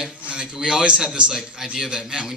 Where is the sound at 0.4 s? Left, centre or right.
Right.